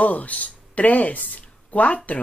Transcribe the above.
Dos, tres, cuatro.